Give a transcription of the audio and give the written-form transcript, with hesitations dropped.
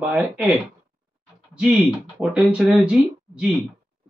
By A. G, potential energy G.